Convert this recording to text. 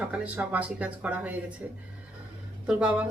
সকালে সব বাসি কাজ করা হয়ে গেছে। তোর বাবা।